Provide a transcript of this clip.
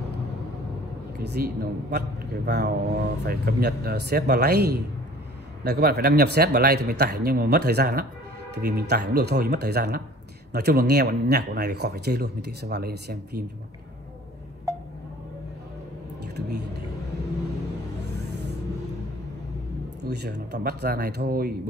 Cái gì nó bắt phải vào phải cập nhật CH Play. Đây các bạn phải đăng nhập CH Play thì mới tải, nhưng mà mất thời gian lắm. Thì vì mình tải cũng được thôi nhưng mất thời gian lắm. Nói chung là nghe bọn nhạc của này thì khỏi phải chơi luôn. Mình sẽ vào đây xem phim cho bạn. YouTube này. Ui giời, nó toàn bắt ra này thôi.